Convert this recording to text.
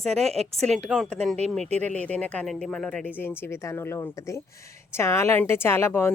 సరే ఎక్సలెంట్గా ఉంటుందండి. మెటీరియల్ ఏదైనా కానండి, మనం రెడీ చేయించే విధానంలో ఉంటుంది. చాలా అంటే చాలా బాగుంది.